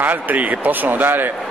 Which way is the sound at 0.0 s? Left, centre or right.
Right.